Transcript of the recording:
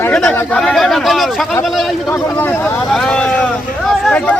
সকালবেলায়।